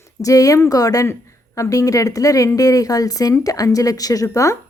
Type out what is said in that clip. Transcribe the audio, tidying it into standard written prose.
ஜெயம் garden அப்படிங்கிற இடத்துல 2.25 send 5 லட்சம் ரூபாய்.